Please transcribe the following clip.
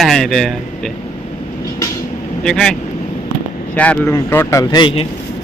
રે તે દેખાય, ચાર લૂમ ટોટલ થઈ છે.